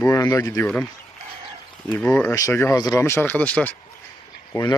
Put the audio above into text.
Bu yönde gidiyorum. Bu eşeği hazırlamış arkadaşlar. Koyunlar.